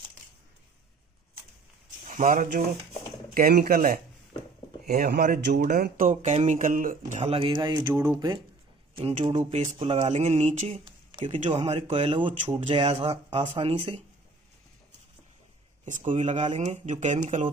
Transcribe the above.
हमारा जो केमिकल है, ये हमारे जोड़ हैं, तो केमिकल जहाँ लगेगा ये जोड़ों पे, इन जोड़ों पे इसको लगा लेंगे नीचे, क्योंकि जो हमारे कोयल है वो छूट जाए आसानी से। इसको भी लगा लेंगे। जो केमिकल होता।